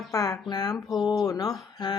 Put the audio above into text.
ปากน้ำโพเนาะ